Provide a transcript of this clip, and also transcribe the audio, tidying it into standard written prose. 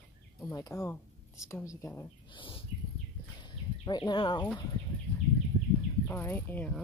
I'm like, oh, these go together. Right now, I am.